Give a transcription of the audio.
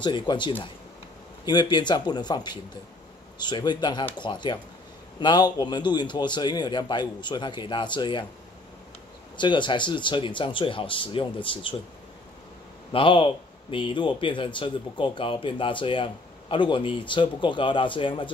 这里灌进来，因为边帐不能放平的，水会让它垮掉。然后我们露营拖车，因为有250，所以它可以拉这样，这个才是车顶帐最好使用的尺寸。然后你如果变成车子不够高，变拉这样啊，如果你车不够高拉这样，那就。